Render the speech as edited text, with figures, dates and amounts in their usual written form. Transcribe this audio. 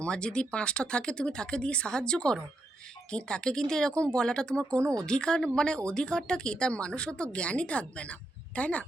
তোমার যদি 5টা থাকে তুমি তাকে দিয়ে সাহায্য করো, কিন্তু তাকে কিন্তু এরকম বলাটা তোমার কোনো অধিকার, মানে অধিকারটা কি, তার মানুষত্ব জ্ঞানই থাকবে না, তাই না?